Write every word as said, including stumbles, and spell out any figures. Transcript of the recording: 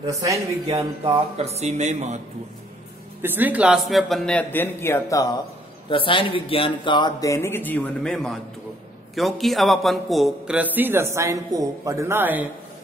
रसायन विज्ञान का कृषि में महत्व। पिछली क्लास में अपन ने अध्ययन किया था रसायन विज्ञान का दैनिक जीवन में महत्व, क्योंकि अब अपन को कृषि रसायन को पढ़ना है।